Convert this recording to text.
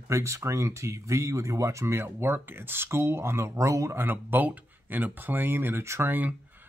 Big screen TV, whether you're watching me at work, at school, on the road, on a boat, in a plane, in a train.